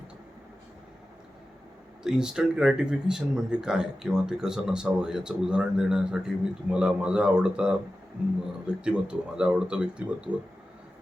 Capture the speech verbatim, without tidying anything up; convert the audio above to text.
तर instant gratification म्हणजे काय किंवा ते कसं नसावं याचं उदाहरण देण्यासाठी मी तुम्हाला माझा आवडता व्यक्तिमत्व माझं आवडतं व्यक्तिमत्व.